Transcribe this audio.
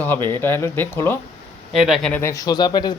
হবে। এটা হলো দেখ খোলো, এই দেখেন, এই দেখেন সোজা পেটে।